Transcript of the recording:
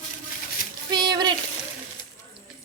Favourite.